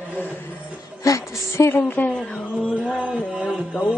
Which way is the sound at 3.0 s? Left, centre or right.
Right.